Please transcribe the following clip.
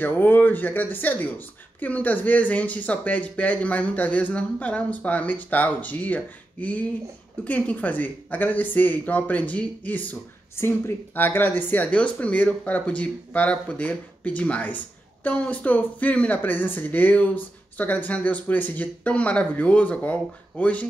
Hoje, agradecer a Deus, porque muitas vezes a gente só pede, pede, mas muitas vezes nós não paramos para meditar o dia e o que a gente tem que fazer? Agradecer. Então eu aprendi isso, sempre agradecer a Deus primeiro para poder pedir mais. Então estou firme na presença de Deus, estou agradecendo a Deus por esse dia tão maravilhoso, qual hoje.